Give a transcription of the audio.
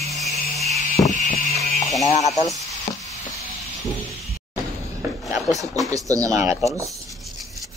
Okay na mga katols. Tapos itong piston niya mga katols.